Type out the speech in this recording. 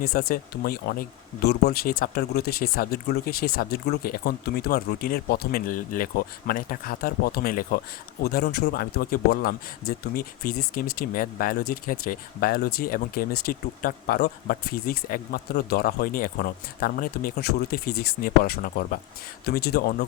আছে, তুমি অনেক দুর্বল সেই চ্যাপ্টারগুলোতে, সেই সাবজেক্টগুলোকে এখন তুমি তোমার রুটিনের প্রথমে লেখো, মানে একটা খাতার প্রথমে লেখো। উদাহরণস্বরূপ আমি তোমাকে বললাম যে তুমি physics, chemistry, math, বায়োলজির ক্ষেত্রে বায়োলজি এবং কেমিস্ট্রি টুকটাক পারো, বাট ফিজিক্স একমাত্র ধরা হয়নি এখনও। তার মানে তুমি এখন শুরুতে ফিজিক্স নিয়ে পড়াশোনা করবা। তুমি যদি অন্য